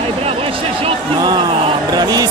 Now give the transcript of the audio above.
Ma bravissimo.